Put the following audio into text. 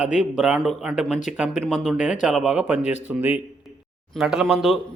అది బ్రాండ్ అంటే మంచి కంపెనీ మందు ఉంటేనే చాలా బాగా పనిచేస్తుంది. నట్టల మందు.